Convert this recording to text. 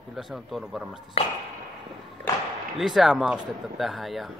Kyllä se on tuonut varmasti lisää maustetta tähän ja